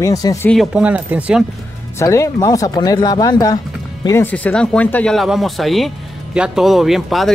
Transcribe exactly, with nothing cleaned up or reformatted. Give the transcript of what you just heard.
Bien sencillo, pongan atención, ¿sale? Vamos a poner la banda. Miren, si se dan cuenta, ya la vamos ahí. Ya todo bien padre.